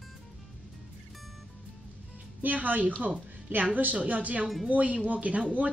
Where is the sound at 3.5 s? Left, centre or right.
Right.